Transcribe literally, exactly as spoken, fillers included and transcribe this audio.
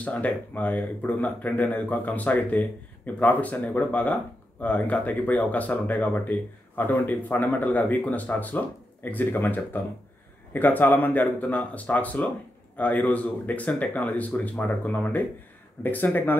అంటే ఇప్పుడున్న ట్రెండ్ అనేది కొనసాగితే మీ ప్రాఫిట్స్ అనేవి కూడా బాగా ఇంకా తగ్గిపోయే అవకాశాలు ఉంటాయి. కాబట్టి అటువంటి ఫండమెంటల్గా వీక్ ఉన్న స్టాక్స్లో ఎగ్జిట్ కమ్మని చెప్తాను. ఇక చాలామంది అడుగుతున్న స్టాక్స్లో ఈరోజు డిక్సన్ టెక్నాలజీస్ గురించి మాట్లాడుకుందామండి. Dixon technology.